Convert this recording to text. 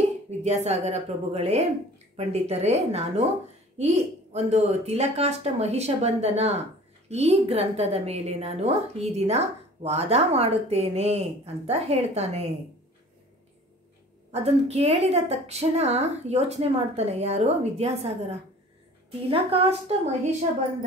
ವಿದ್ಯಾಸಾಗರ ಪ್ರಭುಗಳೇ, ಪಂಡಿತರೇ, ನಾನು ಈ ಒಂದು ತಿಲಕಾಷ್ಟ ಮಹಿಷ ಬಂಧನ ಈ ಗ್ರಂಥದ ಮೇಲೆ ನಾನು ಈ ದಿನ ವಾದ ಮಾಡುತ್ತೇನೆ ಅಂತ ಹೇಳ್ತಾನೆ. ಅದನ್ನು ಕೇಳಿದ ತಕ್ಷಣ ಯೋಚನೆ ಮಾಡ್ತಾನೆ ಯಾರು? ವಿದ್ಯಾಸಾಗರ. ತಿಲಕಾಷ್ಟ ಮಹಿಷ ಬಂಧನ.